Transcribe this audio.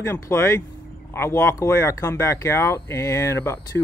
And play. I walk away, I come back out, and about 2